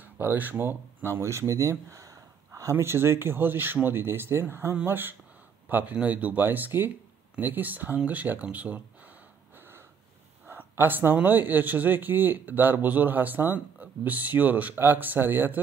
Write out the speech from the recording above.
Барои шумо намоиш медиҳем. Ҳамин чизое ки ҳозир шумо дидаистен, ҳамаш паплинои дубайский, не ки сангаш якум сорт. Основной чизое ки дар бозор ҳастанд, бисёрш, аксарияташ.